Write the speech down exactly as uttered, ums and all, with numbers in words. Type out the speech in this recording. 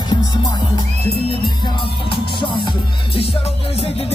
Kimisi marktır. Cebinde biriken az buçuk şanstır. İşler organize edildi.